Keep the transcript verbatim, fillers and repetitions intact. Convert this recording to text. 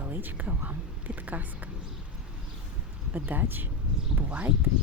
Невеличка вам підказка. Удачі, бувайте!